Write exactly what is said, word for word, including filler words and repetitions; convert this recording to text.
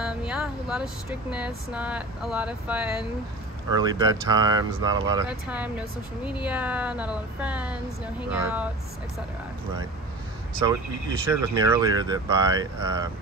Um, yeah, a lot of strictness, not a lot of fun. Early bedtimes, not a lot of bedtime, no social media, not a lot of friends, no hangouts, et cetera. Right. So you shared with me earlier that by uh,